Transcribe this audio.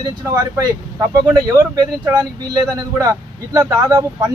బెదిరించిన వారిపై తప్పకుండా ఎవరు బెదిరించడానికి వీల్లేదనేది కూడా ఇట్లా దాదాపు